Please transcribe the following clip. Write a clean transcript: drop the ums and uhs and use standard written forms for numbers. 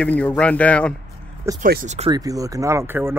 Giving you a rundown. This place is creepy looking. I don't care what